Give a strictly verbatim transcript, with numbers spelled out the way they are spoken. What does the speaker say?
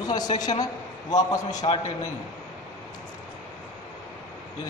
दूसरा सेक्शन है वो आपस में शार्टेड नहीं है। ये।